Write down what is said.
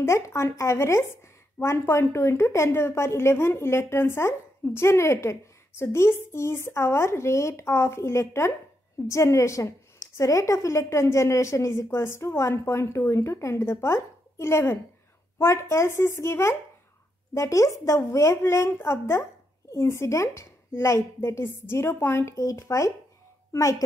That on average 1.2 into 10 to the power 11 electrons are generated. So this is our rate of electron generation. So rate of electron generation is equals to 1.2 into 10 to the power 11. What else is given? That is the wavelength of the incident light, that is 0.85 micron.